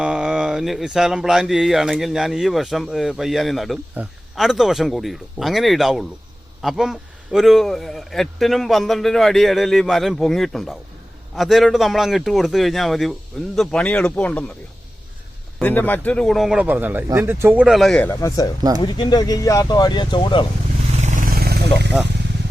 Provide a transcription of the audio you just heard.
ശകലം പ്ലാന്റ് ചെയ്യുകയാണെങ്കിൽ ഞാൻ ഈ വർഷം പയ്യാനി നടും, അടുത്ത വർഷം കൂടിയിടും, അങ്ങനെ ഇടാവുള്ളൂ. അപ്പം ഒരു 8നും 12നും അടി ഇടയിൽ ഈ മരം പൊങ്ങിയിട്ടുണ്ടാവും. അതിലോട്ട് നമ്മൾ അങ്ങ് ഇട്ട് കൊടുത്തു കഴിഞ്ഞാൽ മതി. എന്ത് പണി എളുപ്പമുണ്ടെന്നറിയോ? ഇതിന്റെ മറ്റൊരു ഗുണവും കൂടെ പറഞ്ഞല്ലേ, ഇതിന്റെ ചുവട് ഇളകുകയല്ല, മനസ്സിലായോ? മുരിക്കിന്റെ ഒക്കെ ഈ ആട്ടം ആടിയ ചുവട് ഇളകും ഉണ്ടോ?